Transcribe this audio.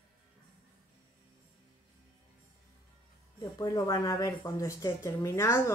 Después lo van a ver cuando esté terminado.